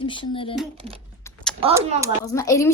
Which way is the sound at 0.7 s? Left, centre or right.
Centre.